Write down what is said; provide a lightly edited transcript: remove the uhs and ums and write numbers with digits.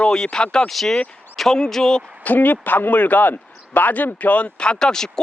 이 박각시 경주 국립박물관 맞은편 박각시.